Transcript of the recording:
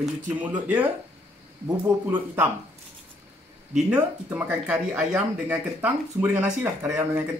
Pencuci mulut dia, bubur pulut hitam. Dinner, kita makan kari ayam dengan kentang, semua dengan nasi lah. Kari ayam dengan kentang.